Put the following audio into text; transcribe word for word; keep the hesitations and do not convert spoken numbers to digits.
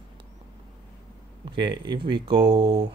Okay, if we go.